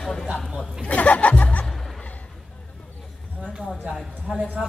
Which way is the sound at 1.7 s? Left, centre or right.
Centre.